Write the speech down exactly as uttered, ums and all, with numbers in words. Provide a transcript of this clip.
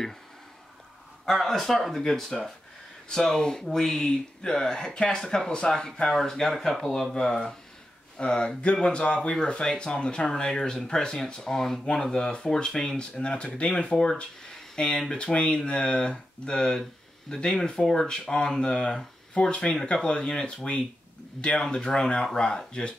All right, let's start with the good stuff. So we uh, cast a couple of psychic powers, got a couple of uh, uh, good ones off. Weaver of Fates on the Terminators and Prescience on one of the Forge Fiends, and then I took a Demon Forge, and between the, the, the Demon Forge on the Forge Fiend and a couple other units, we downed the drone outright. Just